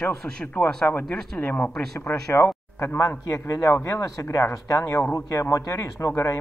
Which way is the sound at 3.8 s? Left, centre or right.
Left.